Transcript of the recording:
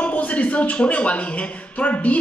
कौन सी रिसर्च होने वाली है, थोड़ा डीप।